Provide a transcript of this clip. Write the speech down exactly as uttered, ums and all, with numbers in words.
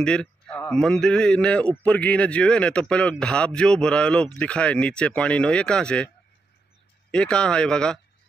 મંદિર મંદિરને ઉપર ગઈને જોઈએ ને તો પેલો ઢાબ જેવો ભરાયેલો દેખાય નીચે પાણીનો, એ કાં છે? એ કાં આવ્યો કાકા?